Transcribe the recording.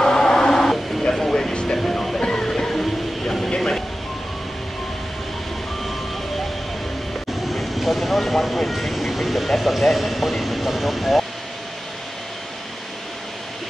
Be careful where you step and all that. Okay? Yeah, again, my With terminals 1, 2, and 3, we bring the best of that and put it into Terminal 4.